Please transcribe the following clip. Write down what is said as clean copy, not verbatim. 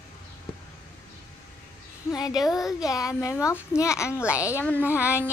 Hai đứa gà mẹ mốt nhớ ăn lẹ giống anh hai.